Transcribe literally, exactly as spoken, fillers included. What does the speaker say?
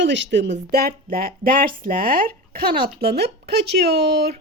Çalıştığımız dertler, dersler kanatlanıp kaçıyor.